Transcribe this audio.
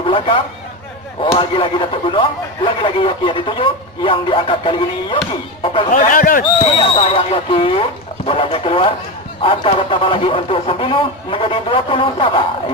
Belakang. Lagi-lagi Datuk Gunung, lagi-lagi Yoki yang dituju, yang diangkat kali ini Yoki. Open. Iya sayang Yoki, bolanya keluar. Angka bertambah lagi untuk Sembilu menjadi 20 sama.